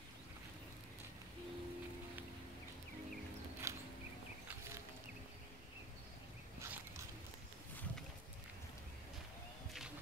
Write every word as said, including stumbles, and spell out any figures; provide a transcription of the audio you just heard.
(no speech)